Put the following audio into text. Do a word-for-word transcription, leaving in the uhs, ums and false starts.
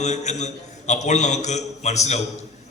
എന്ന് അപ്പോൾ നമുക്ക് മനസ്സിലാവും.